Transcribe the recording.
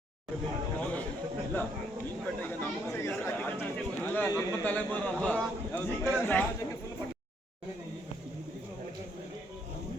ಇಲ್ಲ, ನಮ್ಮ ತಲೆಮಾರಲ್ಲ.